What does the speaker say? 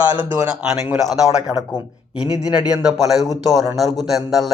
കാലം ഇതുപോലെ അനങ്ങൂല, അതവിടെ കിടക്കും. ഇനി ഇതിനടി എന്താ പലക കുത്തോ റണ്ണർ കുത്തോ എന്താ.